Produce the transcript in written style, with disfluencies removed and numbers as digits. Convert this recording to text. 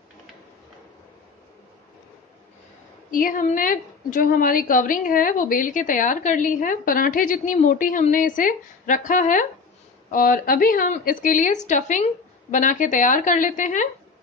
ये हमने जो हमारी कवरिंग है वो बेल के तैयार कर ली है। पराठे जितनी मोटी हमने इसे रखा है और अभी हम इसके लिए स्टफिंग बना के तैयार कर लेते हैं।